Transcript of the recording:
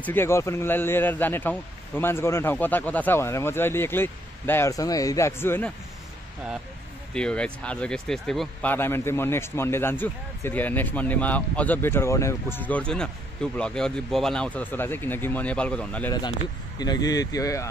छु क्या गर्लफ्रेन्डलाई लिएर जाने ठाउँ, रोमान्स गर्ने ठाउँ कता कता छ भनेर म चाहिँ अहिले एक्लै दाइहरूसँग हेरिरहेको छु होइन। त्यही हो गाइस, आजको यस्तै यस्तै भयो। पार्लियामेन्ट चाहिँ म नेक्स्ट मन्डे जान्छु, त्यतिखेर नेक्स्ट मन्डेमा अझ बेटर गर्ने कोसिस गर्छु होइन। त्यो भ्लग चाहिँ अझै बबाल आउँछ जस्तो लाग्छ, किनकि म नेपालको झन्डा लिएर जान्छु, किनकि त्यो।